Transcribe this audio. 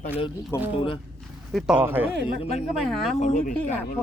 ไปเลยที่ของตูนะ ติดต่อใครอะ มันก็ไปหามูลนิธิอ่ะ